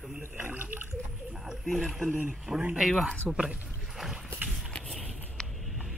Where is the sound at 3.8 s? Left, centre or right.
Centre.